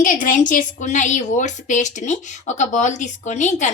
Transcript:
ఇంకా గ్రైండ్ చేసుకున్న ఈ ఓట్స్ పేస్ట్ని ఒక బౌల్ తీసుకొని ఇంకా.